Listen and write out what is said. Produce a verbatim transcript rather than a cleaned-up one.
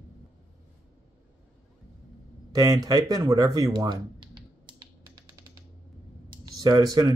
Then type in whatever you want. So it's gonna